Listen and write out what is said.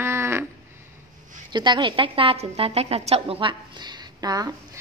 Chúng ta có thể tách ra, chúng ta tách ra chậu đúng không ạ? Đó.